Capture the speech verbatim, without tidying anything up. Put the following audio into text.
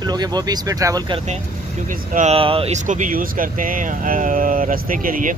लोग हैं वो भी इस पर ट्रैवल करते हैं, क्योंकि इसको भी यूज़ करते हैं रास्ते के लिए।